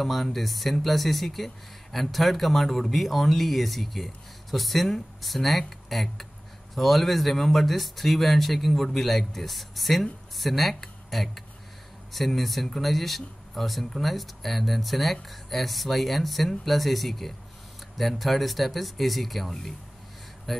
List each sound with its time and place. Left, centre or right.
0.0 s speech: centre